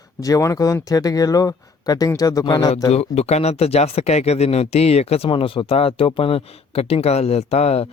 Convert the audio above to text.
जेवण करून थेट गेलो कटिंगच्या दुकानात. दुकानात जास्त काय गर्दी नव्हती, एकच माणूस होता, तो पण कटिंग करायला होता.